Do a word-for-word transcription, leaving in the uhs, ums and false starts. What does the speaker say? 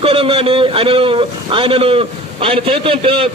కానీ ఆయనను ఆయనను ఆయన చరిత్రను.